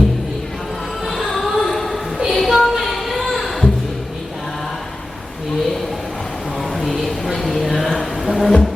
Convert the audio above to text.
ผี ไม่เอาอะผีก็เหม็นอ่ะ ผีจ๋า ผี ของผีไม่ดีนะ